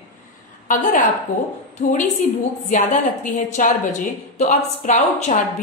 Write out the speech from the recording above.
अगर आपको थोड़ी सी भूख ज्यादा लगती है 4 बजे तो आप स्प्राउट चाट भी।